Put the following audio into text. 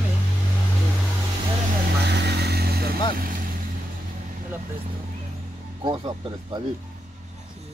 Era mi hermana. ¿Tu hermana? Me la prestó. Cosa prestadita. Sí.